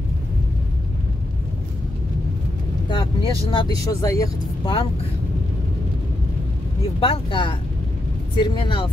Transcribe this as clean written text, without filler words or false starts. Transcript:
Так, мне же надо еще заехать в банк. Не в банк, а терминал.